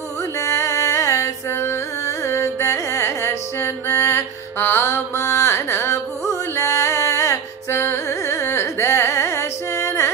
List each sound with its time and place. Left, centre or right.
0.4 s music: left
6.5 s carnatic music: left